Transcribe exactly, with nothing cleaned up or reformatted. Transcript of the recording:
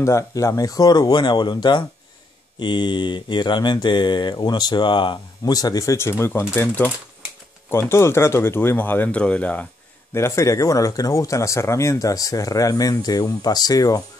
La mejor buena voluntad y, y realmente uno se va muy satisfecho y muy contento con todo el trato que tuvimos adentro de la, de la feria, que bueno, los que nos gustan las herramientas es realmente un paseo.